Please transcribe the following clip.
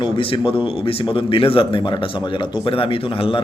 ओबीसीमधून दिलं जात नाही मराठा समाजाला, तोपर्यंत आम्ही इथून हलणार.